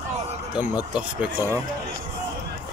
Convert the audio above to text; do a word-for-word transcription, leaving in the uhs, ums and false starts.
تم التفرقة.